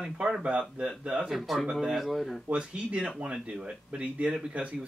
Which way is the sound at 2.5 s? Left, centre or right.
Right.